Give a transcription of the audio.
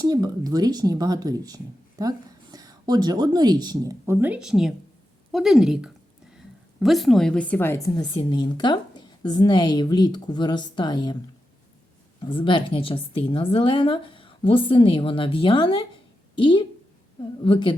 Дворічні і багаторічні. Так? Отже, однорічні. Однорічні один рік. Весною висівається насінинка, з неї влітку виростає верхня частина зелена, восени вона в'яне і викидає.